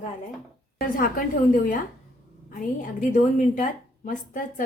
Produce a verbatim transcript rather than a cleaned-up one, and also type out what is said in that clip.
आलाय. तर झाकण ठेवून देऊया आणि अगदी दोन मिनिटात मस्त.